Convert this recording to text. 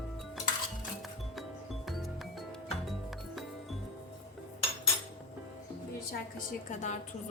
Bir çay kaşığı kadar tuzu.